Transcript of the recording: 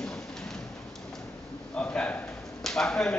Okay, back home.